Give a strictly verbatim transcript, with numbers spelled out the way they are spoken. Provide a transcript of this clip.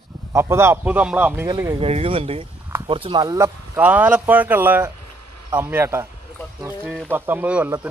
അപ്പോൾ അപ്പു നമ്മളെ അമ്മിക്കല്ല് കഴുകുന്നുണ്ട്. കുറച്ച് നല്ല കാലപ്പഴക്കമുള്ള അമ്മിയാട്ടാ, കുറച്ച് പത്തൊമ്പത് കൊല്ലത്തിന്.